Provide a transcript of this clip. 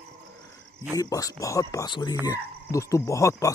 ये बस बहुत पास वाली है दोस्तों, बहुत पास।